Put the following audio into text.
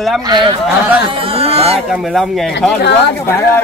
315 ngàn, 315 ngàn, hên quá các bạn ơi.